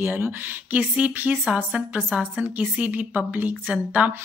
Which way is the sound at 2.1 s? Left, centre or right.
Right.